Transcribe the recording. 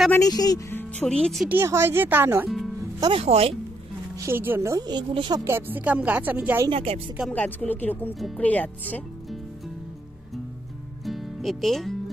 মানে সেই ছড়িয়ে ছিটিয়ে হয় যে তা নয়, তবে হয়। সেই জন্য এগুলো সব ক্যাপসিকাম গাছ। আমি জানি না ক্যাপসিকাম গাছগুলো কিরকম কুকড়ে যাচ্ছে এতে।